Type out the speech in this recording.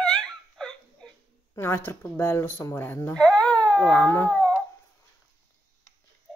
No, è troppo bello, sto morendo. Lo amo.